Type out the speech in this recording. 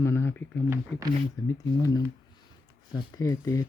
Modamānā abhikkāmuṃ bhikkhūnaṃ samitiṃ vanaṃ. Saṭṭhete